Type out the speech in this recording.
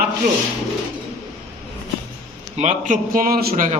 মাত্র মাত্র 1500 টাকা।